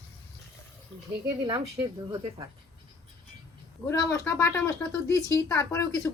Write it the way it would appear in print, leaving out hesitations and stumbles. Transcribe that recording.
ঢেকে দিলাম, সেদ্ধ হতে থাক। গুঁড়া মশলা বাটা মশলা তো দিছি, তারপরেও কিছু।